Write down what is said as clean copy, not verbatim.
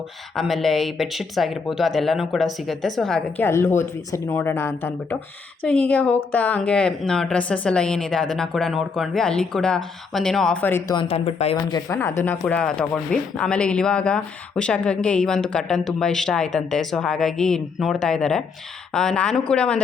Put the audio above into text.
ಆಮೇಲೆ ಈ ಬೆಡ್ಶೀಟ್ಸ್ ಆಗಿರ್ಬೋದು, ಅದೆಲ್ಲನೂ ಕೂಡ ಸಿಗುತ್ತೆ. ಸೊ ಹಾಗಾಗಿ ಅಲ್ಲಿ ಹೋದ್ವಿ, ಸರಿ ನೋಡೋಣ ಅಂತ ಅಂದ್ಬಿಟ್ಟು. ಸೊ ಹೀಗೆ ಹೋಗ್ತಾ ಹಂಗೆ ಡ್ರೆಸ್ಸಸ್ ಎಲ್ಲ ಏನಿದೆ ಅದನ್ನು ಕೂಡ ನೋಡ್ಕೊಂಡ್ವಿ. ಅಲ್ಲಿ ಕೂಡ ಒಂದೇನೋ ಆಫರ್ ಇತ್ತು ಅಂತ ಅಂದ್ಬಿಟ್ಟು by one get one, ಅದನ್ನು ಕೂಡ ತೊಗೊಂಡ್ವಿ. ಆಮೇಲೆ ಇವಾಗ ಉಷಾಕಂಗೆ ಈ ಒಂದು ಕರ್ಟನ್ ತುಂಬ ಇಷ್ಟ ಆಯ್ತಂತೆ. ಸೊ ಹಾಗಾಗಿ ನೋಡ್ತಾ ಇದ್ದಾರೆ. ನಾನು ಕೂಡ ಒಂದು.